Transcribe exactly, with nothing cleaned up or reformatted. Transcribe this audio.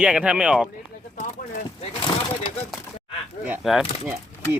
แยกกันแทบไม่ออก เนี่ย นะ เนี่ยที่